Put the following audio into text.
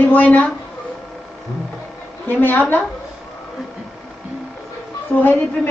Buena. ¿Quién me habla? Suheiri.